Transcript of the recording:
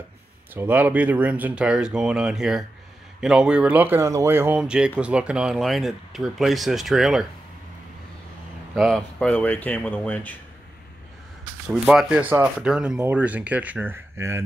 So that'll be the rims and tires going on here. You know, we were looking on the way home. Jake was looking online to replace this trailer. By the way, it came with a winch. So we bought this off of Durnan Motors in Kitchener, and